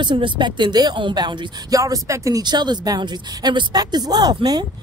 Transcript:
Person respecting their own boundaries. Y'all respecting each other's boundaries. And respect is love, man.